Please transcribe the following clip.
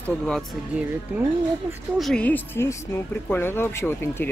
129. Ну, обувь тоже есть, есть. Ну, прикольно. Это вообще вот интересно.